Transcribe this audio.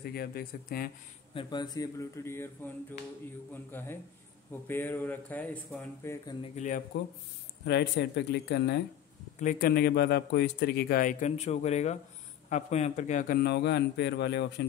जैसे कि आप देख सकते हैं मेरे पास ये ब्लूटूथ ईयरफोन जो यूफोन का है वो पेयर हो रखा है। इसको अनपेयर करने के लिए आपको राइट साइड पे क्लिक करना है। क्लिक करने के बाद आपको इस तरीके का आइकन शो करेगा। आपको यहाँ पर क्या करना होगा, अनपेयर वाले ऑप्शन।